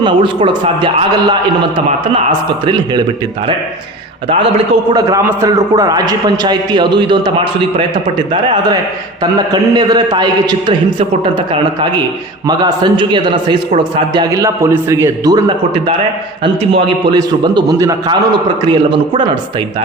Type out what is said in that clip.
ಉಳಿಸ್ಕೊಳ್ಳೋಕೆ ಸಾಧ್ಯ ಆಗಲ್ಲ ಎನ್ನುವಂಥ ಮಾತನ್ನ ಆಸ್ಪತ್ರೆಯಲ್ಲಿ ಹೇಳಿಬಿಟ್ಟಿದ್ದಾರೆ. ಅದಾದ ಬಳಿಕವೂ ಕೂಡ ಗ್ರಾಮಸ್ಥರೆಲ್ಲರೂ ಕೂಡ ರಾಜ್ಯ ಪಂಚಾಯಿತಿ ಅದು ಇದು ಅಂತ ಮಾಡಿಸೋದಕ್ಕೆ ಪ್ರಯತ್ನ ಪಟ್ಟಿದ್ದಾರೆ. ಆದರೆ ತನ್ನ ಕಣ್ಣೆದುರೇ ತಾಯಿಗೆ ಚಿತ್ರ ಹಿಂಸೆ ಕೊಟ್ಟಂತ ಕಾರಣಕ್ಕಾಗಿ ಮಗ ಸಂಜುಗೆ ಅದನ್ನು ಸಹಿಸಿಕೊಳ್ಳೋಕೆ ಸಾಧ್ಯ ಆಗಿಲ್ಲ. ಪೊಲೀಸರಿಗೆ ದೂರನ್ನ ಕೊಟ್ಟಿದ್ದಾರೆ. ಅಂತಿಮವಾಗಿ ಪೊಲೀಸರು ಬಂದು ಮುಂದಿನ ಕಾನೂನು ಪ್ರಕ್ರಿಯೆ ಎಲ್ಲವನ್ನು ಕೂಡ ನಡೆಸ್ತಾ ಇದ್ದಾರೆ.